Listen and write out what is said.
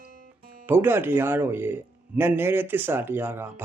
ဗုဒ္ဓတရားတော်ရဲ့နက်နဲတဲ့သစ္စာတရားက။